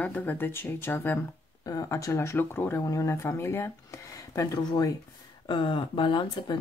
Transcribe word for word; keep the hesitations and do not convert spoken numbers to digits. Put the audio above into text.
Vedeți și aici avem uh, același lucru, reuniune familie. Pentru voi uh, balanță, pentru